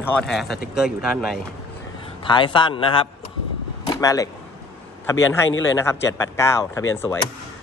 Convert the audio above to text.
ท่อแท้สติกเกอร์อยู่ด้านใน ท้ายสั้นนะครับ แม่เหล็ก ทะเบียนให้นี้เลยนะครับ 789 ทะเบียนสวย